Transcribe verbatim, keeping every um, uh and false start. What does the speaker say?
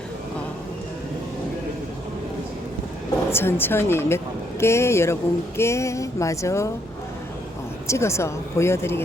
어, 천천히 몇 개 여러분께 마저 어, 찍어서 보여드리겠습니다.